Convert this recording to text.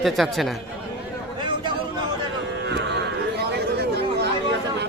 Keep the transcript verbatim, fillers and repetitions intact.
চাচ্ছে না।